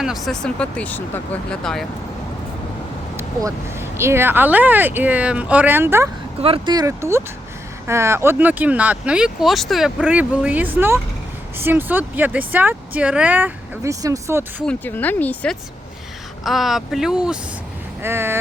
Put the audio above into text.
Все симпатично так виглядає. От. Але оренда квартири тут однокімнатної коштує приблизно 750-800 фунтів на місяць. Плюс